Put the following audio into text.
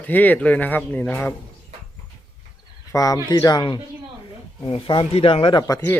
เทศเลยนะครับนี่นะครับ ฟาร์มที่ดัง ฟาร์มที่ดังระดับประเทศ